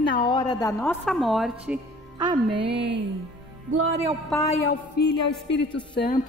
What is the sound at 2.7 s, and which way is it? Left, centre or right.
Speech, right.